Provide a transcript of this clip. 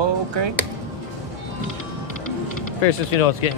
Okay. Figure since you know it's getting